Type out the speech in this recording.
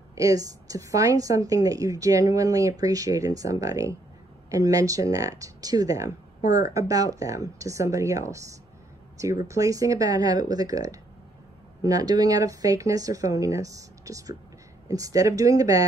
Is to find something that you genuinely appreciate in somebody and mention that to them or about them to somebody else. So you're replacing a bad habit with a good. Not doing out of fakeness or phoniness. Just instead of doing the bad,